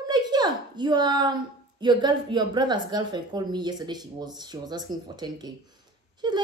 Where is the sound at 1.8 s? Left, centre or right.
Centre.